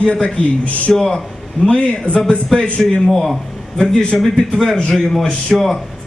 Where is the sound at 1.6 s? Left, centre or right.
Left.